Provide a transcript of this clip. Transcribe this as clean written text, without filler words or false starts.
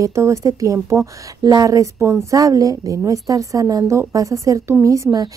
Todo este tiempo, la responsable de no estar sanando vas a ser tú misma.